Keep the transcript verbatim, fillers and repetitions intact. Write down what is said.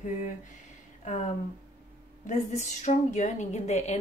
Who um, there's this strong yearning in their